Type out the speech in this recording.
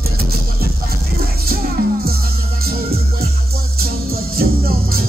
I never told you where I was from, but you know my.